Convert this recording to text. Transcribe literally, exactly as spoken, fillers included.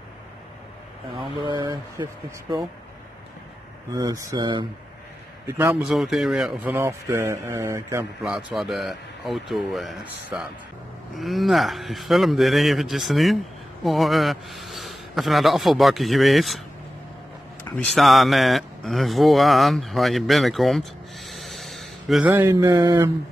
En andere giftig spul. Dus uh, ik meld me zo meteen weer vanaf de uh, camperplaats waar de auto uh, staat. Nou, ik film dit eventjes nu. Oh, uh, even naar de afvalbakken geweest. We staan uh, vooraan waar je binnenkomt. We zijn uh,